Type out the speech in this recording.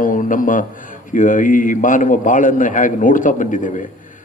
ನಮ್ಮ ಈ ಮಾನವ ಬಾಳನ್ನು ಹೇಗೆ ನೋಡ್ತಾ ಬಂದಿದ್ದೇವೆ.